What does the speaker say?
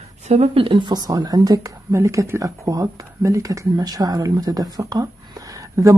سبب الانفصال عندك ملكة الأكواب، ملكة المشاعر المتدفقة، The.